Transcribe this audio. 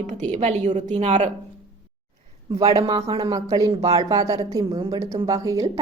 வலியுறுத்தினார். வடமாகாண மக்களின் வாழ்வாதாரத்தை மேம்படுத்தும் வகையில்.